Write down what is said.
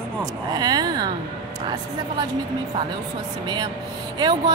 Normal. É. Ah, se quiser falar de mim também fala. Eu sou assim mesmo. Eu gosto.